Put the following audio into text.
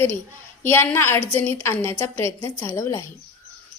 यांना अडचणीत आणण्याचा प्रयत्न चालवला आहे.